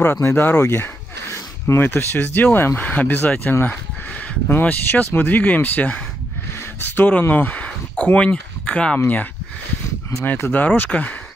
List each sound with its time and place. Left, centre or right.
0.0 s speech: left